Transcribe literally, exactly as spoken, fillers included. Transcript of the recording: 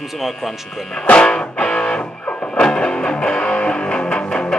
Muss immer crunchen können.